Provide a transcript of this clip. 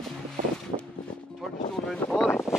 Turn the stone round the body.